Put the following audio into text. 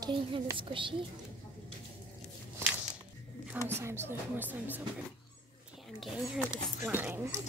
Getting her the squishy. I found slime, so there's more slime somewhere. Okay, I'm getting her the slime.